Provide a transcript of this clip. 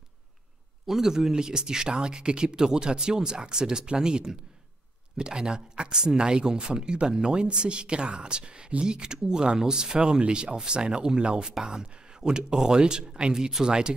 Ungewöhnlich ist die stark gekippte Rotationsachse des Planeten. Mit einer Achsenneigung von über 90 Grad liegt Uranus förmlich auf seiner Umlaufbahn und rollt ein wie zur Seite.